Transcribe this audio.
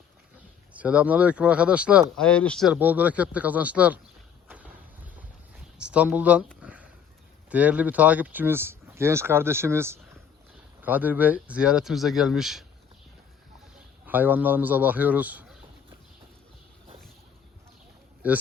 Selamünaleyküm arkadaşlar. Hayırlı işler, bol bereketli kazançlar. İstanbul'dan değerli bir takipçimiz, genç kardeşimiz Kadir Bey ziyaretimize gelmiş. Hayvanlarımıza bakıyoruz.